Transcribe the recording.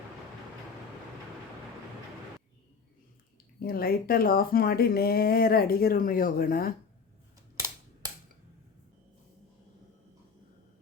ಈ ಲೈಟೆಲ್ಲ ಆಫ್ ಮಾಡಿ ನೇರ ಅಡಿಗೆ ರೂಮಿಗೆ ಹೋಗೋಣ.